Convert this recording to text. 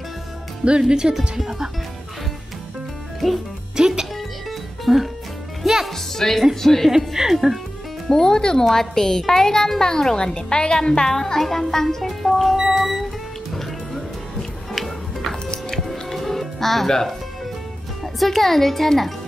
널 늘체도 잘 봐봐. 응, 됐다. 야! 6, 6. 모두 모았대. 빨간 방으로 간대. 빨간 방. 빨간 방 출동. 아. Ребят. 술탄아 늘잖아.